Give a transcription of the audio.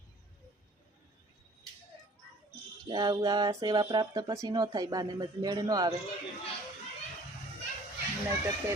એટલે આવું આ સેવા પ્રાપ્ત પછી ન થાય, બાને મેળ ન આવે, નહીંતર.